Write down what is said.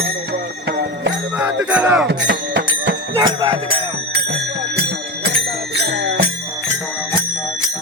Dnyanba Tukaram, Dnyanba Tukaram.